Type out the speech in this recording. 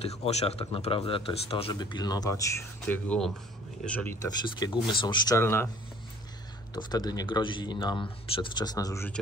Tych osiach tak naprawdę to jest to, żeby pilnować tych gum. Jeżeli te wszystkie gumy są szczelne, to wtedy nie grozi nam przedwczesne zużycie.